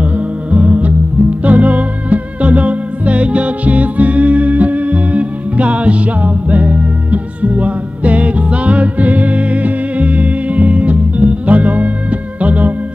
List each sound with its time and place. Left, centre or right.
0.0 s music: right